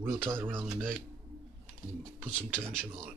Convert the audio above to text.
Real tight around the neck and put some tension on it.